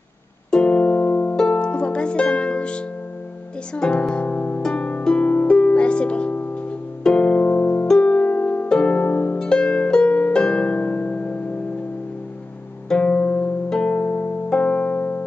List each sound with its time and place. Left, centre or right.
0.5 s music: centre
1.3 s music: centre
4.6 s harp: centre
8.0 s music: left
8.6 s harp: centre
9.4 s harp: centre
12.9 s music: centre